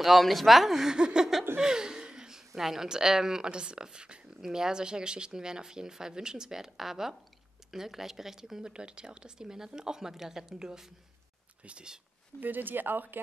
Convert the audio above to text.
Raum, nicht wahr? Nein, und das, mehr solcher Geschichten wären auf jeden Fall wünschenswert, aber ne, Gleichberechtigung bedeutet ja auch, dass die Männer dann auch mal wieder retten dürfen. Richtig. Würdet ihr auch